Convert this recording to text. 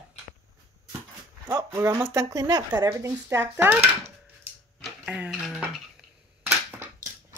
Oh, we're almost done cleaning up. Got everything stacked up. And